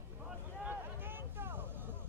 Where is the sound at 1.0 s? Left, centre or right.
Right.